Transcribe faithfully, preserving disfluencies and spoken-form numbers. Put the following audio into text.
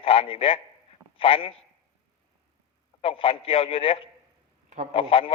ฐานอีกเด้ ฝัน ต้องฝันเกี่ยวอยู่เด้ ครับ ถ้าฝัน